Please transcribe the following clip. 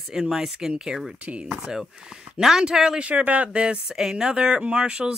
In my skincare routine. So not entirely sure about this. Another Marshall's.